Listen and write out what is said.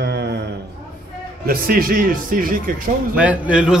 Le CG quelque chose? Mais le